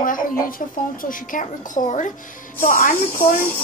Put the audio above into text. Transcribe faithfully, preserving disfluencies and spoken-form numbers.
Let her use her phone so she can't record. So I'm recording.